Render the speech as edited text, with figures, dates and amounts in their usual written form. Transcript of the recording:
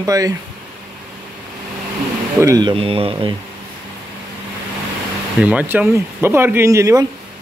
Sampai. Alamak eh. Ni macam ni. Berapa harga enjin ni, bang?